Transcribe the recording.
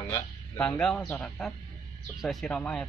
Tangga masyarakat saya siram air.